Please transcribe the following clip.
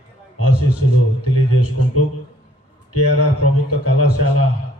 ఆశీస్సులు తెలియజేసుకుంటూ టిఆర్ఆర్ ప్రభుత్వ కళాశాల.